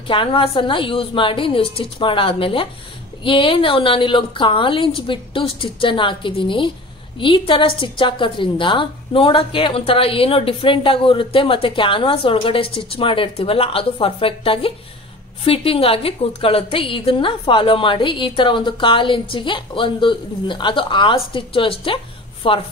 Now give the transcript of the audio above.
Canvas ಅನ್ನ use ಮಾಡಿ ನೀವು ಸ್ಟಿಚ್ ಮಾಡಾದ್ಮೇಲೆ ಏನು ನಾನು ಇಲ್ಲೊಂದು ಕಾಲ್ ಇಂಚ್ ಬಿಟ್ಟು ಸ್ಟಿಚ್ ಅನ್ನ ಹಾಕಿದೀನಿ. ಈ ತರ ಸ್ಟಿಚ್ ಹಾಕೋದ್ರಿಂದ ನೋಡಕ್ಕೆ ಒಂಥರ ಏನೋ ಡಿಫ್ರೆಂಟ್ ಆಗು ಇರುತ್ತೆ, ಮತ್ತೆ ಕ್ಯಾನ್ವಾಸ್ ಒಳಗಡೆ ಸ್ಟಿಚ್ ಮಾಡಿರ್ತೀವಲ್ಲ ಅದು ಪರ್ಫೆಕ್ಟ್ ಆಗಿ ಫಿಟ್ಟಿಂಗ್ ಆಗಿ ಕೂತ್ಕೊಳ್ಳುತ್ತೆ. ಇದನ್ನ ಫಾಲೋ ಮಾಡಿ. ಈ ತರ ಒಂದು ಕಾಲ್ ಇಂಚಿಗೆ ಒಂದು ಅದು ಆ ಸ್ಟಿಚ್ ಅಷ್ಟೇ.